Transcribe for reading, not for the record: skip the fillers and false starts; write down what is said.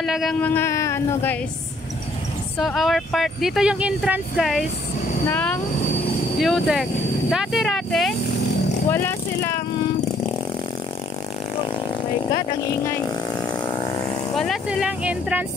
Talagang mga ano guys. So our part, dito yung entrance guys ng view deck. Dati-rate, wala silang, oh my God, ang ingay. Wala silang entrance.